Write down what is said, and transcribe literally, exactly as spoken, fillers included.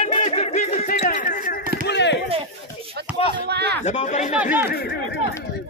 Minutes and fifty seconds. Lamang pa rin ng green.